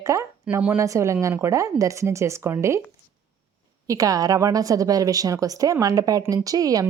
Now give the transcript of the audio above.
నమూనా శివలింగాన్ని కూడా దర్శనం చేసుకోండి. ఇక రవాణా సదుపాయాల విషయానికి వస్తే మండపేట నుంచి ఎం.